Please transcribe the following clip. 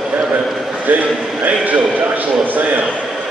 Kevin, Jaden, Angel, Joshua, Sam.